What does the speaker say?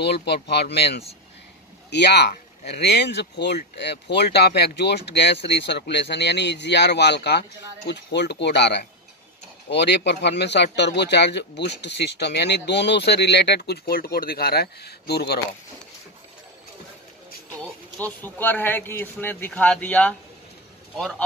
Performance या range fault of exhaust gas recirculation यानी EGR वाल का कुछ फॉल्ट कोड आ रहा है। और ये performance of turbocharge boost system यानी दोनों से रिलेटेड कुछ फॉल्ट कोड दिखा रहा है, दूर करो। तो शुक्र है कि इसने दिखा दिया। और।